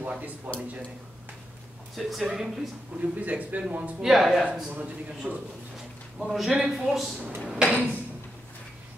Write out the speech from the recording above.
What is polygenic? Say it again, please. Could you please explain once more? Yeah. What is monogenic and what is polygenic? Monogenic force means